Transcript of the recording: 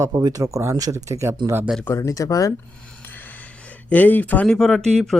পবিত্র কোরআন শরীফ থেকে আপনারা বের করে নিতে পারেন। এই পানি পড়াটি।